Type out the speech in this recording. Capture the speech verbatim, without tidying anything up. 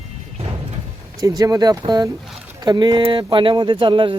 चिंचेमध्ये आपण कमी पाण्यामध्ये चालणार.